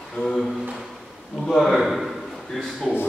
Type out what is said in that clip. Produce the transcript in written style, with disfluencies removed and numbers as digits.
Удары крестовые.